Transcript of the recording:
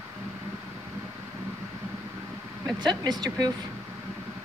What's up, Mr. Poof?